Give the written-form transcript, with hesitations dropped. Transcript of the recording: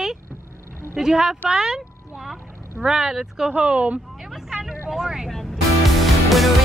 Did you have fun? Yeah. Right, let's go home. It was kind of boring.